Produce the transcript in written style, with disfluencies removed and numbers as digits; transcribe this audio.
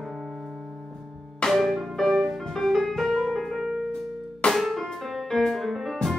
(no speech)